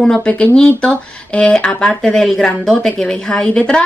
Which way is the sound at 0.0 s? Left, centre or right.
Centre.